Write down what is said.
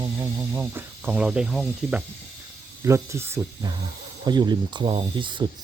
ห้องห้องห้องห้องของเราได้ห้องที่แบบ เลิศที่สุดนะฮะเพราะอยู่ริมคลองที่สุด